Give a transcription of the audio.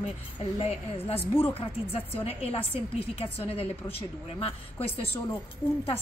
la sburocratizzazione e la semplificazione delle procedure, ma questo è solo un tassello.